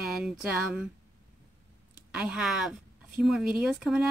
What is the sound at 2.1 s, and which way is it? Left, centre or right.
A woman's voice, centre.